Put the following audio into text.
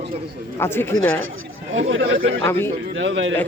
আছে কিনা আমি।